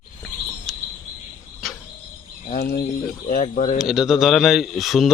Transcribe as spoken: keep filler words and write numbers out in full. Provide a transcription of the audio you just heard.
আমি একবারে এটা তো ধরেন এই সুন্দর।